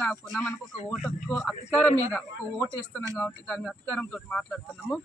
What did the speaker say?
కాకుండా మనకు ఒక ఓటు అధికారం మీద ఒక ఓటు వేస్తున్నాం కాబట్టి దాని మీద అధికారంతో మాట్లాడుతున్నాము.